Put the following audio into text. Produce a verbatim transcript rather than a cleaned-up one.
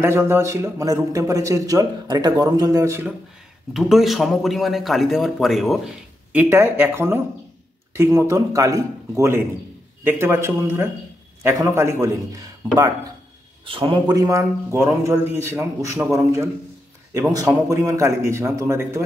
জল দেওয়া ছিল, মানে রুম টেম্পারেচার জল, আর এটা গরম জল দেওয়া ছিল। দুটোই সমপরিমাণে কালি দেওয়ার পরেও এটায় এখনও ঠিক মতন কালি গলেনি। দেখতে পাচ্ছ বন্ধুরা, এখনও কালি গলেনি। বাট সমপরিমাণ গরম জল দিয়েছিলাম, উষ্ণ গরম জল, এবং সমপরিমাণ কালি দিয়েছিলাম, তোমরা দেখতে পাচ্ছ।